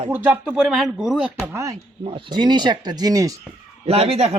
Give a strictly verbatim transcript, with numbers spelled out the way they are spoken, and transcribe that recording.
পর্যাপ্ত পরিমাণ গরু একটা ভাই, জিনিস একটা জিনিস লাভই দেখা।